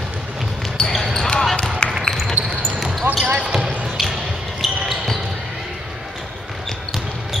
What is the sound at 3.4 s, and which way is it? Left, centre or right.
Basketball bounce, centre.